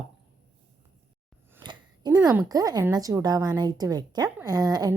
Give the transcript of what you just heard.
ഇനി നമുക്ക് എണ്ണ ചൂടാവാനായിട്ട് വെക്കാം. എണ്ണ.